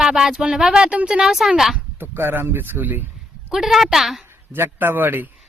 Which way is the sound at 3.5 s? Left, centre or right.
Centre.